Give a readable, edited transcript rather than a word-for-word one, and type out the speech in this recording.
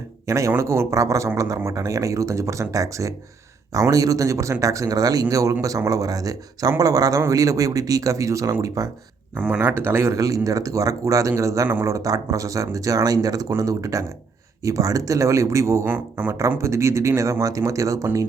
ஏன்னா எவனுக்கும் ஒரு ப்ராப்பராக சம்பளம் தர மாட்டானு. ஏன்னா 25% டேக்ஸு, அவனுக்கு 25% டேக்ஸுங்கிறதால இங்கே ரொம்ப சம்பளம் வராது. சம்பளம் வராதவன் வெளியில் போய் எப்படி tea coffee juice எல்லாம் குடிப்பான்? நம்ம நாட்டு தலைவர்கள் இந்த இடத்துக்கு வரக்கூடாதுங்கிறது தான் நம்மளோட தாட் ப்ராசஸாக இருந்துச்சு. ஆனால் இந்த இடத்துக்கு கொண்டு வந்து விட்டுட்டாங்க. இப்போ அடுத்த லெவல் எப்படி போகும்? நம்ம ட்ரம்ப் திடீர் திடீர்னு எதாவது மாற்றி மாற்றி ஏதாவது பண்ணி.